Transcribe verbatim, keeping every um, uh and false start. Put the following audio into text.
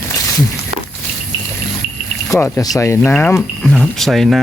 ก็จะใส่น้ำนะครับใส่น้ำ